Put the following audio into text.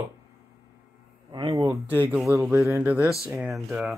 I will dig a little bit into this and